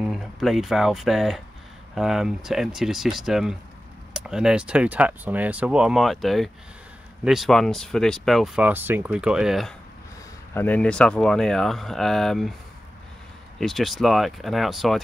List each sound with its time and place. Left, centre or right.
0.0 s speech: centre
13.6 s speech: centre